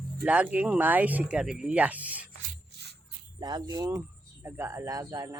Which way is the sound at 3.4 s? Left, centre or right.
Right.